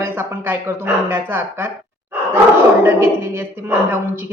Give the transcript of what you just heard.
वेळेस आपण काय करतो, मुंड्याचा आकार, आता शोल्डर घेतलेली असते, मुंडा उंची.